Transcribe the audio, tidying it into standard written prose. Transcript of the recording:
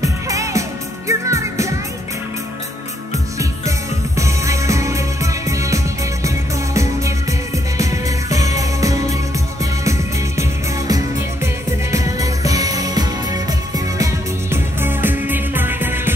Hey, you're not a dyke. She says, I call it climbing and you call it invisibility. I call it coolness and you call it invisibility. I call it Quaker rowdy, you call it.